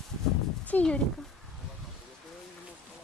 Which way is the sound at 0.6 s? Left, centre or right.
Left.